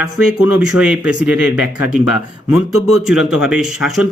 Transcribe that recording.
ড্রাফটে কোনো বিষয়ে প্রেসিডেন্টের ব্যাখ্যা কিংবা মন্তব্য চূড়ান্তভাবে শাসন।